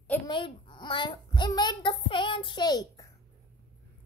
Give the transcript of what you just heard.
It made the fan shake.